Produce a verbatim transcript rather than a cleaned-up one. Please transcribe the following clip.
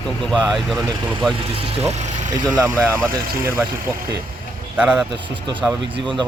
আতঙ্ক বা এই ধরনের কোনো ভয়ভীতি সৃষ্টি হোক, এই জন্য আমরা আমাদের সিঙ্গাইরবাসীর পক্ষে তারা যাতে সুস্থ স্বাভাবিক জীবনযাপন।